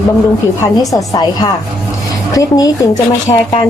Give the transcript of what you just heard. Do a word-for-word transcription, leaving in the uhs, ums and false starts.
บำรุงผิวพรรณให้สดใสค่ะ คลิปนี้ติ๋งจะมาแชร์การ